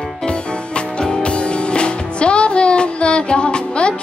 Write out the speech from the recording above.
Darling, I got my.